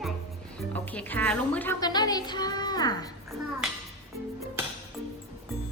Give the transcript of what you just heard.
โอเคค่ะ ลงมือทำกันได้เลยค่ะ ค่ะ